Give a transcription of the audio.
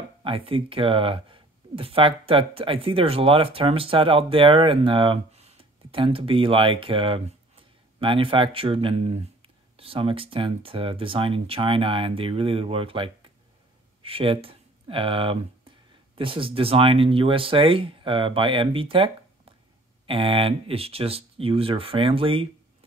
I think the fact that I think there's a lot of thermostat out there, and they tend to be like manufactured and to some extent designed in China, and they really work like shit. This is designed in USA by MBTech, and it's just user friendly.